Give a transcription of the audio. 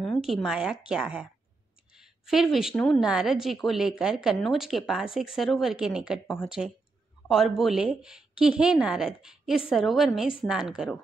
हूँ कि माया क्या है। फिर विष्णु नारद जी को लेकर कन्नौज के पास एक सरोवर के निकट पहुंचे और बोले कि हे नारद, इस सरोवर में स्नान करो।